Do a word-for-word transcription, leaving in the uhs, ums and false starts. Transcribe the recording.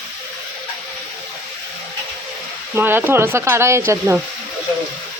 मला थोडंसं काढा याच्यातनं.